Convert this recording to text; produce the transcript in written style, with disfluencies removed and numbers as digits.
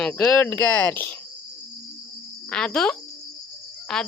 Good girl. ಅದು.